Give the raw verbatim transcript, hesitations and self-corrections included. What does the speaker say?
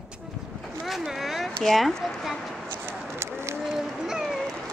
Mama. Yeah?